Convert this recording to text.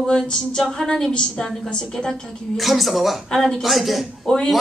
은 진정 하나님이시다는 것을 깨닫게 하기 위해 神様は 하나님께서는 오히려.